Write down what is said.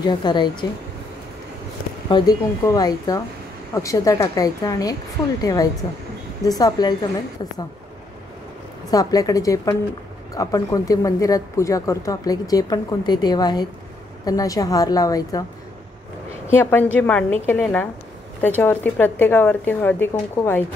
पूजा करायची, हळदी कुंकू व्हायचं, अक्षता टाकायचं आणि एक फूल ठेवायचं, जसं आपल्याला जमेल तसं. असं आपल्याकडे जे पण आपण कोणते मंदिरात पूजा करतो, आपले जे पण कोणते देव आहेत त्यांना असे हार लावायचं. ही आपण जी मांडणी केली ना त्याच्यावरती प्रत्येकावरती हळदी कुंकू व्हायचं.